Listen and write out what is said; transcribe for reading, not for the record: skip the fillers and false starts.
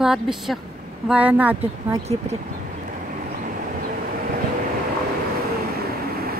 Кладбище в Айя-Напе на Кипре.